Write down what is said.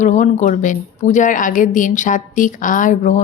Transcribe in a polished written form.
গ্রহণ করবেন। পূজার আগের দিন সাত্ত্বিক আহার গ্রহণ।